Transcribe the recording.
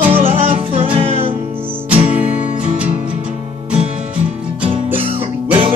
All our friends. Where